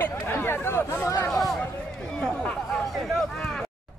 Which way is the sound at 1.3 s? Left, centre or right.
Centre.